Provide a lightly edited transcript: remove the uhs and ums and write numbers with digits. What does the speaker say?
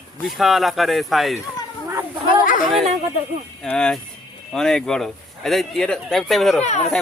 বিশাল আকারে সাইজ, তবে অনেক বড়। তাই ধরো।